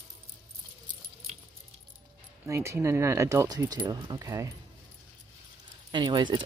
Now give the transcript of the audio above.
$19.99 adult tutu. Okay. Anyways, it's